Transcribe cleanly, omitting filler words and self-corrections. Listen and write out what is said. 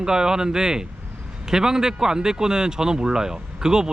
가요 하는데 개방됐고 안 됐고는 저는 몰라요. 그거.